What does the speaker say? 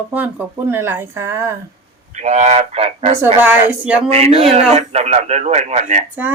พรขอบคุณหลายๆค่ะ ครับครับ บ่สบายเสียงบ่มีแล้ว ลำลำรวยๆงวดเนี่ย จ้า